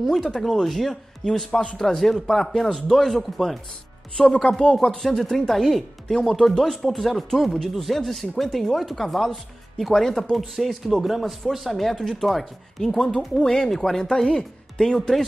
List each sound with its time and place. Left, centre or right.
0.1 s speech: centre
4.2 s speech: centre
4.9 s speech: centre